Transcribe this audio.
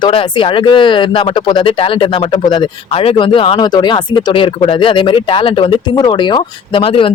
C அழகு இருந்தா மட்டும் போதாது, டேலண்ட் இருந்தா மட்டும் போதாது. அழகு வந்து ஆணவத்தோடையும் அசிங்கத்தோடையும் இருக்கக்கூடாது. அதே மாதிரி டேலண்ட் வந்து திமிரோடையும் இந்த மாதிரி வந்து.